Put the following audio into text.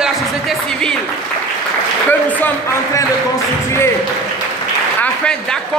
De la société civile que nous sommes en train de constituer afin d'accompagner.